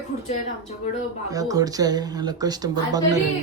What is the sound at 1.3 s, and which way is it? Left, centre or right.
Speech, centre.